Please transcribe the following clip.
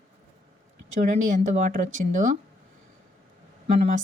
చూడండి ఎంత వాటర్ వచ్చిందో. మనం.